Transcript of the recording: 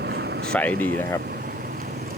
ใสดีนะครับ